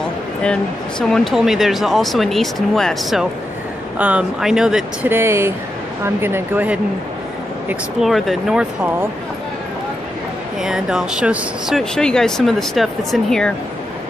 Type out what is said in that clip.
And someone told me there's also an east and west, so I know that today I'm going to go ahead and explore the North Hall, and I'll show you guys some of the stuff that's in here.